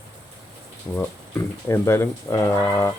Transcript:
അപ്പോൾ എന്തായാലും.